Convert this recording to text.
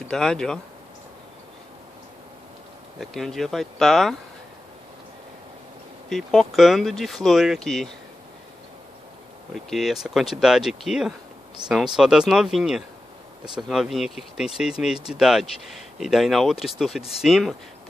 Idade, ó. Daqui um dia vai estar pipocando de flor aqui. Porque essa quantidade aqui, ó, são só das novinhas. Essas novinhas aqui que tem 6 meses de idade. E daí na outra estufa de cima.